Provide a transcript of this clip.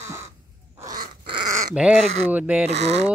Very good, very good.